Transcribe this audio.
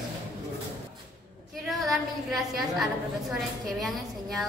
Quiero dar mil gracias a los profesores que me han enseñado.